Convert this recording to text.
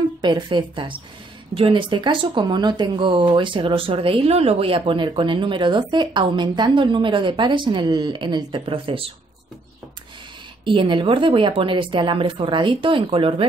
Perfectas. Yo en este caso, como no tengo ese grosor de hilo, lo voy a poner con el número 12, aumentando el número de pares en el proceso. Y en el borde voy a poner este alambre forradito en color verde.